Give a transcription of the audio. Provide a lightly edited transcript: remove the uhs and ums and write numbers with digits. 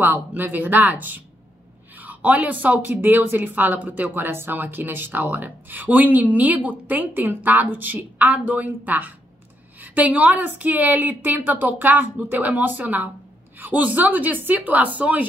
Não é verdade? Olha só o que Deus ele fala para o teu coração aqui nesta hora. O inimigo tem tentado te adoentar. Tem horas que ele tenta tocar no teu emocional, usando de situações,